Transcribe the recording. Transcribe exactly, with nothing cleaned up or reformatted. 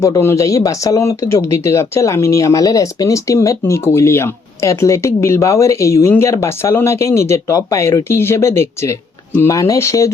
Report অনুযায়ী বার্সেলোনাতে যোগ দিতে যাচ্ছে Lamine ইয়ামালের Spanish teammate Nico William. Athletic বিলবাওয়ের এই উইঙ্গার বার্সেলোনাকেই নিজের টপ প্রায়োরিটি হিসেবে দেখছে। মানে সে।